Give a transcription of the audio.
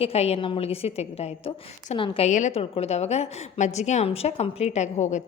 ಕೈಯನ್ನು ಮುಳುಗಿಸಿ ತೆಗೆದ್ರಾಯಿತು. ಸೊ ನಾನು ಕೈಯಲ್ಲೇ ತೊಳ್ಕೊಳ್ಳೋದು, ಆವಾಗ ಮಜ್ಜಿಗೆ ಅಂಶ ಕಂಪ್ಲೀಟಾಗಿ ಹೋಗುತ್ತೆ.